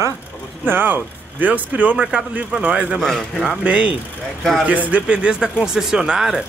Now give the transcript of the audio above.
Hã? Não, Deus criou o Mercado Livre pra nós, né, mano? Amém. É caro, porque né? Se dependesse da concessionária,